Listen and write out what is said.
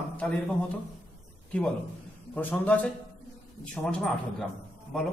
তাহলে এরকম হতো, কি বলো, কোনো সন্দেহ আছে? সমান সমান 18 গ্রাম। বলো।